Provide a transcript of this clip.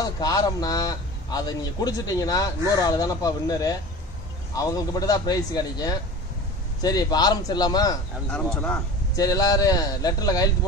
காரம்னா அதை நீங்க குடிச்சிட்டீங்கன்னா இன்னொரு ஆள் தானப்பா வின்னரு, அவங்களுக்கு மட்டும் தான் பிரைஸ் கிடைக்கும். சரி, இப்ப ஆரம்பிச்சிடலாமா? ஆரம்பிச்சலாம். சரி, எல்லாரும் லெட்டர்ல கையெழுத்து.